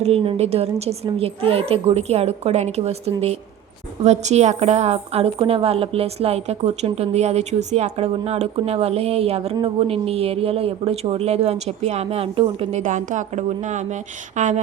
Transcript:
నుండి దూరం చేసిన వ్యక్తి అయితే గుడికి అడుక్కోవడానికి వస్తుంది. వచ్చి అక్కడ అడుక్కునే వాళ్ళ ప్లేస్లో అయితే కూర్చుంటుంది. అది చూసి అక్కడ ఉన్న అడుక్కునే వాళ్ళు, హే ఎవరు నువ్వు, నిన్ను ఈ ఏరియాలో ఎప్పుడూ చూడలేదు అని చెప్పి ఆమె అంటూ ఉంటుంది. దాంతో అక్కడ ఉన్న ఆమె.